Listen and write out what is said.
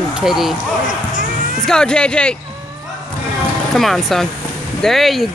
KD. Let's go, JJ. Come on, son. There you